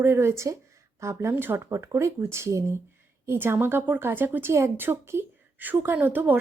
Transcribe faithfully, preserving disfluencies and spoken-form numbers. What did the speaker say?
পড়ে রয়েছে, ভাবলাম ঝটপট করে গুছিয়ে নিই। এই জামা কাপড় কাচাকুচি এক ঝক্কি, শুকানো তো।